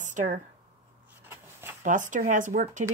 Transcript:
Buster has work to do.